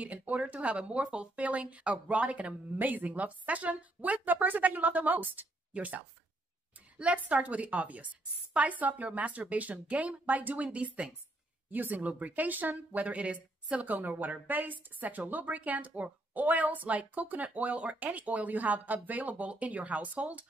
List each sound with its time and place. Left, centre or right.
0.0 s speech: right
11.7 s speech: right